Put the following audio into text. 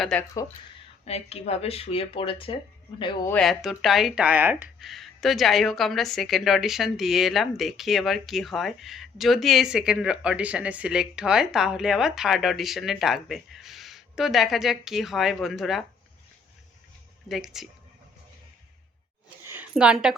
দেখো মানে কিভাবে শুয়ে পড়েছে, মানে ও এতটাই টায়ার্ড। তো যাই হোক, আমরা সেকেন্ড অডিশন দিয়ে এলাম, দেখি এবার কি হয়। যদি এই সেকেন্ড অডিশনে সিলেক্ট হয় তাহলে আবার থার্ড অডিশনে ডাকবে। তো দেখা যাক কি হয় বন্ধুরা, দেখছি। গানটা।